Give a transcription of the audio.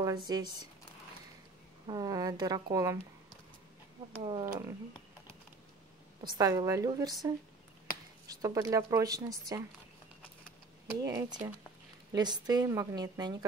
Здесь дыроколом поставила люверсы, чтобы для прочности. И эти листы магнитные, они